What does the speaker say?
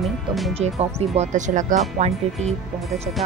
तो मुझे कॉफ़ी बहुत अच्छा लगा, क्वांटिटी बहुत अच्छा था।